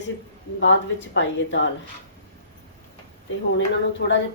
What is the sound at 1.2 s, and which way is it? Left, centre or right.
Speech, left.